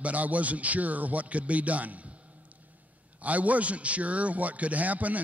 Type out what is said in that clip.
But I wasn't sure what could be done. I wasn't sure what could happen.